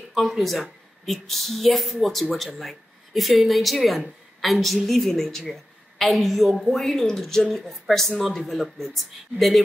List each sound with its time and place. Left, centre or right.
0.1 s a woman's voice: centre